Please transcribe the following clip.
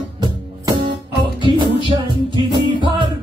Occhi lucenti di.